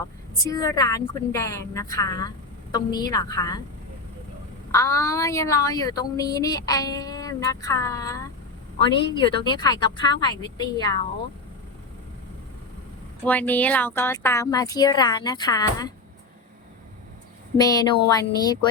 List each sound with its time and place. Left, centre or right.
0.0 s a woman's voice: centre
4.7 s a woman's voice: centre
13.2 s a woman's voice: centre
17.6 s a woman's voice: centre